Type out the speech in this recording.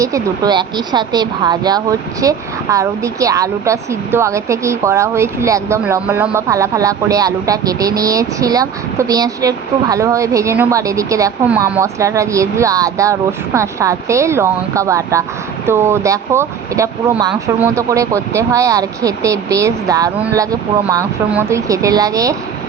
দুটো একই সাথে ভাজা হচ্ছে। আর ওদিকে আলুটা সিদ্ধ আগে থেকেই করা হয়েছিল, একদম লম্বা লম্বা ফালা ফালা করে আলুটা কেটে নিয়েছিলাম। তো পেঁয়াজটা একটু ভালোভাবে ভেজে নেবো। আর এদিকে দেখো মা মশলাটা দিয়ে দিল, আদা রসুন আর সাথে লঙ্কা বাটা। তো দেখো এটা পুরো মাংসর মতো করে করতে হয় আর খেতে বেশ দারুণ লাগে, পুরো মাংসর মতোই খেতে লাগে।